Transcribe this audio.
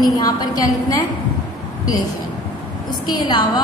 यहाँ पर क्या लिखना है, प्लेजेंट। उसके अलावा।